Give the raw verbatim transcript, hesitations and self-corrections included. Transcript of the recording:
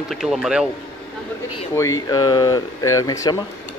Aquele amarelo foi, uh, é, como é que se chama?